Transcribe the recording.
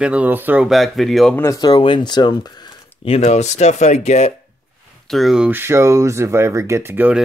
Been a little throwback video. I'm going to throw in some, you know, stuff I get through shows if I ever get to go to.